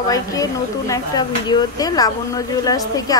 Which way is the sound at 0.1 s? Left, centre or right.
Centre.